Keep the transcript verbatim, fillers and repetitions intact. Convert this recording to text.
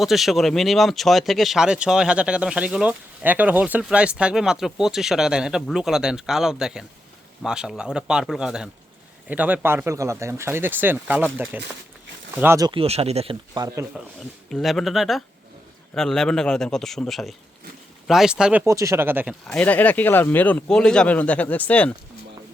পঁচিশশো করে, মিনিমাম ছয় থেকে সাড়ে ছয় হাজার টাকা দামের শাড়িগুলো একেবারে হোলসেল প্রাইস থাকবে মাত্র পঁচিশশো টাকা। দেখেন এটা ব্লু কালার, দেখেন কালার দেখেন মাশাল্লাহ। ওটা পার্পল কালার দেখেন, এটা হবে পার্পল কালার। দেখেন শাড়ি দেখছেন, কালার দেখেন, রাজকীয় শাড়ি দেখেন, পার্পল ল্যাভেন্ডার না এটা, এটা ল্যাভেন্ডার কালার দেখেন কত সুন্দর শাড়ি। প্রাইস থাকবে পঁচিশশো টাকা। দেখেন এটা, এটা কি কালার? মেরুন, কলিজা মেরুন দেখেন, দেখছেন।